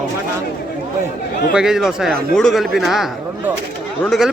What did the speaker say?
30 కేజీలు వస్తాయా? మూడు కలిపినా? రెండు కలిపి.